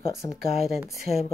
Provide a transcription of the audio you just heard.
Got some guidance here. We've